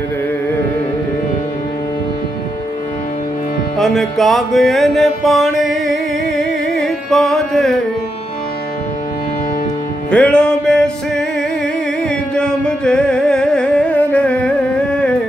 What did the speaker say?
રે. અને કાગ એને પાણી પાજે, ભેળો બેસી જમજે રે.